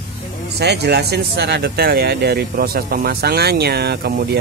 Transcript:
Saya jelasin secara detail ya, dari proses pemasangannya, kemudian.